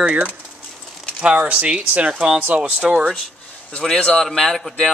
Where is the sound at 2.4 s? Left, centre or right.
Right.